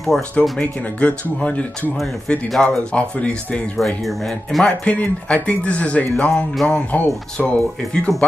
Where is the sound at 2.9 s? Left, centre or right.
Centre.